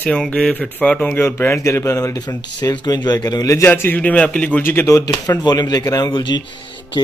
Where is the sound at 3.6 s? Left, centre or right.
Left.